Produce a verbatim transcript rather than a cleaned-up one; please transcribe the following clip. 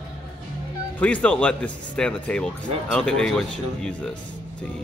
Please don't let this stay on the table because I don't think anyone should use this to eat.